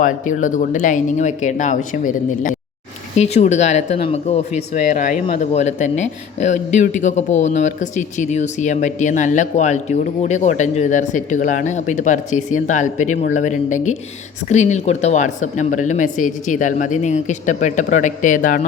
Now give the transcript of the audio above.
Quality ഉള്ളത് കൊണ്ട് lining വെക്കേണ്ട ആവശ്യം വരുന്നില്ല. ഈ ചൂടുകാലത്ത് നമുക്ക് ഓഫീസ് വെയറായും അതുപോലെ തന്നെ ഡ്യൂട്ടിക്കൊക്കെ പോകുന്നവർക്ക് സ്റ്റിച്ച് ചെയ്ത് യൂസ് ചെയ്യാൻ പറ്റിയ നല്ല ക്വാളിറ്റിയോട് കൂടിയ കോട്ടൺ ചുരിദാർ സെറ്റുകളാണ്. അപ്പോൾ ഇത് പർച്ചേസ് ചെയ്യാൻ താല്പര്യമുള്ളവരുണ്ടെങ്കിൽ സ്ക്രീനിൽ കൊടുത്ത വാട്സപ്പ് നമ്പറിൽ മെസ്സേജ് ചെയ്താൽ മതി. നിങ്ങൾക്ക് ഇഷ്ടപ്പെട്ട പ്രൊഡക്റ്റ് ഏതാണോ.